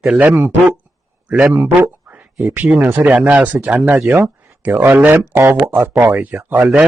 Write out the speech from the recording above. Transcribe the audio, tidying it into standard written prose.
Lamb, lamb. 이 P는 소리 안 나죠. A lamb of a boy죠. A lamb.